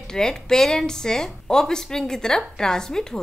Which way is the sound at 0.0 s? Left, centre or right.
Centre.